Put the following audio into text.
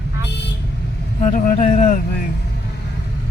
అటు అటు హైదరాబాద్ పోయేది.